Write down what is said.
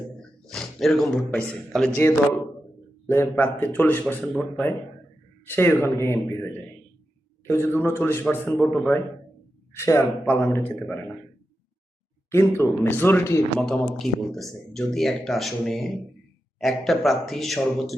এরকম ভোট পাইছে, তাহলে যে দলের প্রার্থী 40% ভোট পায় সে ওখানকে এমপি হয়ে যায়। কেউ যদি 39% ভোটও পায় সে আর পার্লামেন্টে যেতে পারে না। কিন্তু মেজরিটির মতামত কি বলতেছে? যদি একটা আসনে একটা প্রার্থী সর্বোচ্চ